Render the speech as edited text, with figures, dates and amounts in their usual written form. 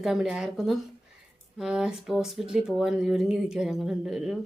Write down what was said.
വേണ്ടി അയർക്കുന്നം ഹോസ്പിറ്റലിൽ പോകാൻ ഒരുങ്ങി നിൽക്കുക ഞങ്ങൾ രണ്ടുപേരും.